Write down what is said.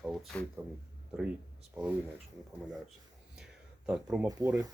А оцей там 3,5, якщо не помиляюся. Так, промопори.